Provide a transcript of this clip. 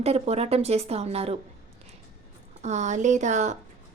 ఒంటరి పోరాటం చేస్తూ ఉన్నారు, లేదా.